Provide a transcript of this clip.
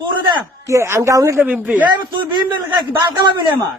তোর দে। কে আমি আওয়ামী লীগ না বিএনপি? তুই বিএনপি বাল কামাবি না আমার।